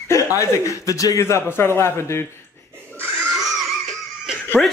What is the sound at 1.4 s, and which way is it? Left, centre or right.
Speech, left.